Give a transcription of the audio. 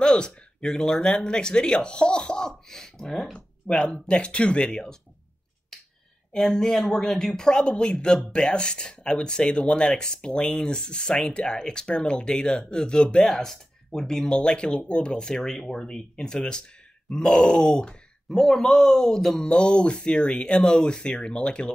Those. You're going to learn that in the next video. Ha ha. All right. Well, next two videos. And then we're going to do probably the best, I would say the one that explains experimental data the best would be molecular orbital theory, or the infamous MO, the MO theory, MO theory, molecular